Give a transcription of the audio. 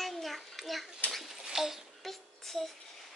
A, B, C.